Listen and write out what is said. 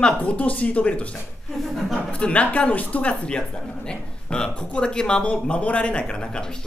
ごとシートベルトしたの。普通中の人がするやつだからね。うん、ここだけ守られないから、中の人。